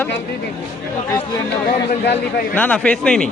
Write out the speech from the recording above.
না না, ফেস নেই।